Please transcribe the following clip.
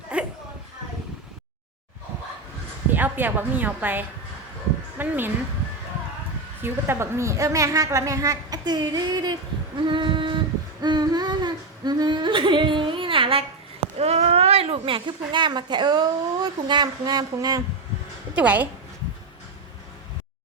สิเอาเปียกบักหมี่ออกไป มันเหม็น หิวก็แต่บักหมี่เออแม่ฮักละแม่ฮักอะตือดื้อดื้ออือหืออือหืออือหือน่ารักโอ้ยลูกแม่คือผู้งามมาแท้โอ้ยผู้งามผู้งามผู้งาม จะไหว